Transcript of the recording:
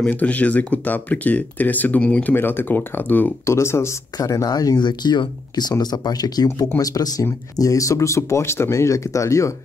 Antes de executar, porque teria sido muito melhor ter colocado todas essas carenagens aqui, ó, que são dessa parte aqui, um pouco mais pra cima. E aí sobre o suporte também, já que tá ali, ó,